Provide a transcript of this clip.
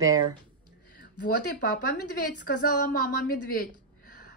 Bear. Вот и папа медведь, сказала мама медведь.